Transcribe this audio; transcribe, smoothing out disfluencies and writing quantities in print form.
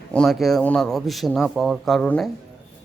ওনাকে ওনার অফিসে না পাওয়ার কারণে।